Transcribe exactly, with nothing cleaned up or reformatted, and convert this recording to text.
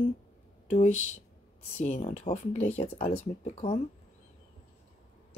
Durchziehen und hoffentlich jetzt alles mitbekommen.